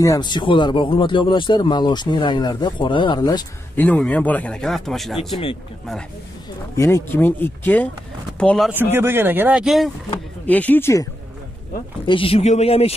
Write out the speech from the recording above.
Ham chexollar bor, hurmatli obunachilar, maloshning ranglarida qora aralash linoleum ham bor ekan aka avtomashinamiz. 2002. Mana. Yili 2002. Pollari shumka bo'lgan ekan aka. Eshikchi? Eshik shumka bo'lmaganmi?